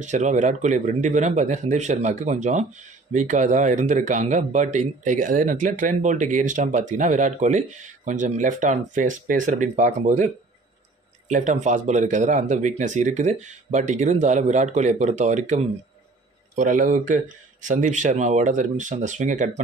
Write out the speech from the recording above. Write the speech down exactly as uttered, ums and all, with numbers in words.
சர்மா, விராட் கோலி ரெண்டு பேரும் பார்த்தீங்கன்னா சந்தீப் சர்மாவுக்கு கொஞ்சம் வீக்காக தான் இருந்திருக்காங்க. பட் இன் அதே நேரத்தில் ட்ரெண்ட் போல்ட்டுக்கு எகேன்ஸ்டாக பார்த்தீங்கன்னா விராட் கோலி கொஞ்சம் left arm face phasor அப்படின்னு பார்க்கும்போது left arm fast bowler இருக்கிறதுல அந்த வீக்னஸ் இருக்குது. பட் இருந்தாலும் விராட் கோலியை பொறுத்த வரைக்கும் ஓரளவுக்கு சந்தீப் சர்மாவோட that means அந்த ஸ்விங்கை கட் பண்ண.